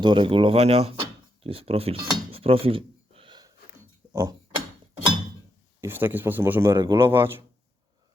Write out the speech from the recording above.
Do regulowania. Tu jest profil w profil. O. I w taki sposób możemy regulować.